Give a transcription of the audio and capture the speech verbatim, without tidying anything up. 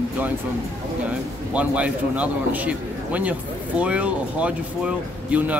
Going from, you know, one wave to another on a ship. When you foil or hydrofoil, you'll know.